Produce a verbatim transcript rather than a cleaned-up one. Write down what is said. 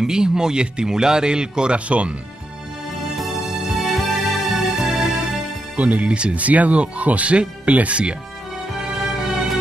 Mismo y estimular el corazón. Con el licenciado José Plescia.